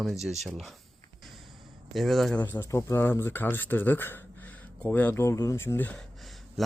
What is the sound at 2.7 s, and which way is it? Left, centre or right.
Speech, left.